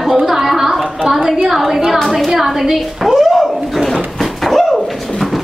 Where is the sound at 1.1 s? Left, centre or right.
Centre.